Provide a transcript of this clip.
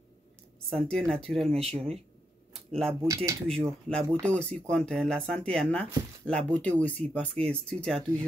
Santé naturelle, mes chéris. La beauté toujours. La beauté aussi compte, hein. La santé, il y en a. La beauté aussi. Parce que si tu as toujours